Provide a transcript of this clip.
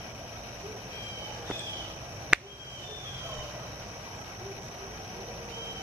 (no speech)